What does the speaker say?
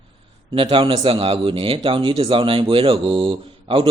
2025ခုနှစ် တောင်ကြီးတန်ဆောင်တိုင်ပွဲတော်ကို အောက်